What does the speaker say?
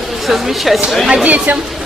Все замечательно. А детям?